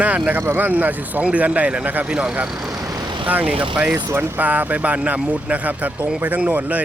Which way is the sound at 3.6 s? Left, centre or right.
Centre.